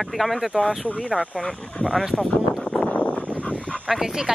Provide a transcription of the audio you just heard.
Prácticamente toda su vida han estado juntos. ¿A que sí?